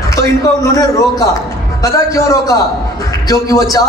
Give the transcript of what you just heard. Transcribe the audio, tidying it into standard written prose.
तो इनको उन्होंने रोका। पता क्यों रोका? क्योंकि वो चाह